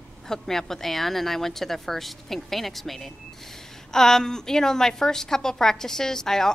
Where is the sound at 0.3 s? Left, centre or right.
Centre.